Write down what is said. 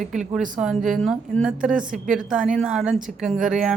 ഒരിക്കൽ കൂടി സ്വാഗതം ചെയ്യുന്നു. ഇന്നത്തെ റെസിപ്പി ഒരു തനി നാടൻ ചിക്കൻ കറിയാണ്.